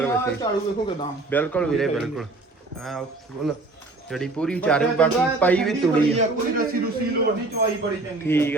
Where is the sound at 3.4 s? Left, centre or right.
Centre.